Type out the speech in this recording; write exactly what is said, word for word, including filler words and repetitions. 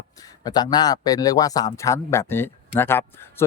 กระจังหน้าเป็นเรียกว่า สาม ชั้นแบบนี้นะครับส่วน